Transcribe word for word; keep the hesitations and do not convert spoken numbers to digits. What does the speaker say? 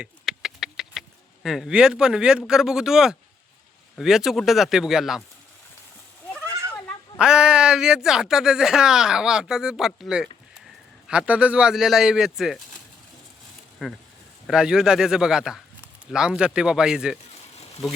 हं, वेद पण वेद कर बघू तू. वेदच कुठं जाते बघूया लांब. आय, वेदच हातातच, हा, हातातच फाटलं, हातातच वाजलेलं आहे वेदच. हं, राजवीर दाद्याचं बघा आता लांब जाते बाबा हिज. बघ.